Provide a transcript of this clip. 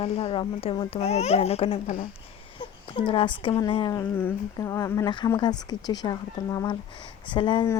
আল্লাহর রহমতে এবং তোমাদের দয়া অনেক অনেক ভালো। বন্ধুরা, আজকে মানে মানে খাম কাজ কিছু শেয়ার করতাম না। আমার ছেলে।